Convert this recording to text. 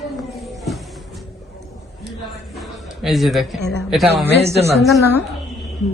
এই যে দেখেন, এটা আমার মেয়ের জন্য। সুন্দর না?